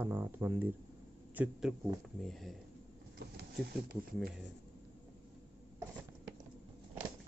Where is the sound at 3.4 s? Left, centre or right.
Right.